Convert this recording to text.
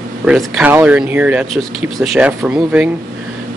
Where this collar in here, that just keeps the shaft from moving.